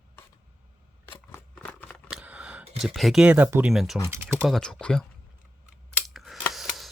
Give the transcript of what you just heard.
이제 베개에다 뿌리면 좀 효과가 좋고요.